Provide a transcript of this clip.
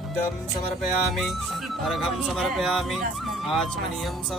समर्पयामि, अर्घं समर्पयामि, आचमनीयं।